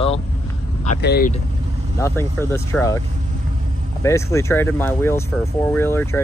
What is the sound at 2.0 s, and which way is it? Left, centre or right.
Speech, centre.